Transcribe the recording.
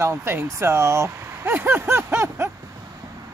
Don't think so.